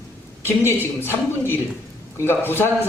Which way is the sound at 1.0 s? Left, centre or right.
Left.